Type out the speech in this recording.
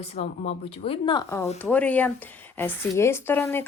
Ось вам, мабуть, видно, утворює з цієї сторони.